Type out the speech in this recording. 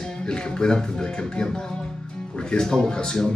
El que pueda entender, que entienda, porque esta vocación.